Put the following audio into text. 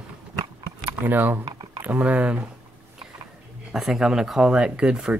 You know, I think I'm gonna call that good for